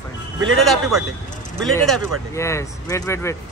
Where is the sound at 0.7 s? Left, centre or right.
Centre.